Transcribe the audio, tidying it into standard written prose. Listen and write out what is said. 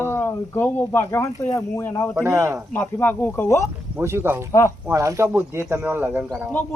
ઘઉં બહુ ભાગ્યા હોય ને તો યાર હું એના વતી માફી માંગુ કહું હો. હું શું કહું? હા. આમ તો બુદ્ધિ તમે ઓન લગ્ન કરાવો.